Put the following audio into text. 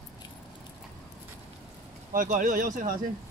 我哋過嚟呢度休息下先。